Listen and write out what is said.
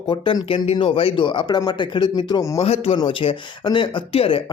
Cotton કેન્ડીનો વાયદો આપણા માટે ખેડૂત મિત્રો મહત્વનો છે અને અત્યારે.